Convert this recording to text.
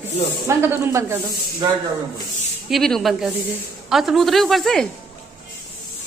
बंद कर दो, रूम बंद कर दो, ये भी रूम बंद कर दीजिए। और सब उतरे ऊपर से।